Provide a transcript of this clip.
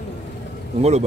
Ngoloba.